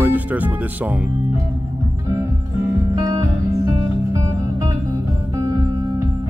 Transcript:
Registers with this song.